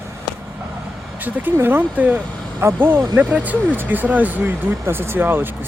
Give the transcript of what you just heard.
Що такі мігранти або не працюють і зразу йдуть на соціалочку.